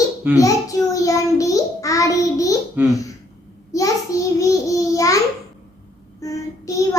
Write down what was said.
100 SEVEN.